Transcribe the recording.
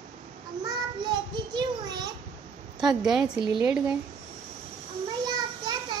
अम्मा आप लेटी क्यों हैं? थक गए इसलिए लेट गए। अम्मा ये आप क्या?